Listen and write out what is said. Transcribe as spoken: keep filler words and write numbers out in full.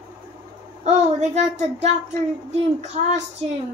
Oh, they got the Doctor Doom costume.